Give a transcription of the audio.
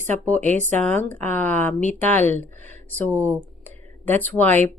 Isa po is ang metal. So, that's why.